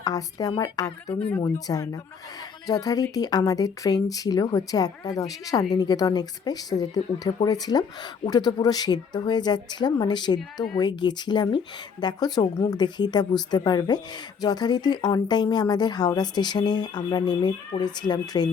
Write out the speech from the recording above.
আসতে আমার একদমই মন চায় না। যথারীতি আমাদের ট্রেন ছিল হচ্ছে 1:10-এ শান্তিনিকেতন এক্সপ্রেস, সেটাতে উঠে পড়েছিলাম। উঠে তো পুরো সেদ্ধ হয়ে যাচ্ছিলাম, মানে সেদ্ধ হয়ে গেছিলামই। দেখো চোখ মুখ দেখেই তা বুঝতে পারবে। যথারীতি অন টাইমে আমাদের হাওড়া স্টেশনে আমরা নেমে পড়েছিলাম ট্রেন।